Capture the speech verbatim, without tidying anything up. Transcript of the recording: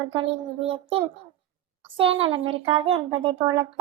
இதயத்தில் சுயநலம் இருக்காது என்பதைப் போலத்தான்.